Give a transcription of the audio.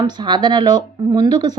సాధనలో ముందుకు.